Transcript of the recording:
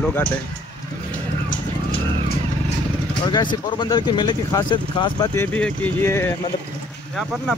लोग आते हैं। और गाइस पोरबंदर के मेले की खास बात ये भी है कि ये मतलब यहाँ पर ना।